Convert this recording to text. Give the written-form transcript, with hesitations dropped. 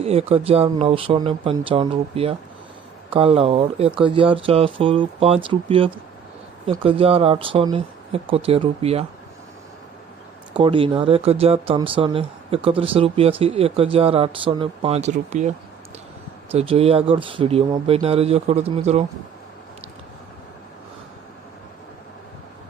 1955 રૂપિયા. કાલાવડ 1405 રૂપિયા, 1871 રૂપિયા. કોડીનાર 1331 રૂપિયાથી 1805 રૂપિયા. તો જોઈએ આગળ, વિડીયોમાં બન્યા રહેજો ખેડૂત મિત્રો.